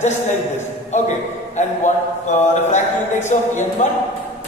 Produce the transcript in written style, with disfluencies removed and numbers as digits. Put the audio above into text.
Just like this. Okay, and one refractive index of N1.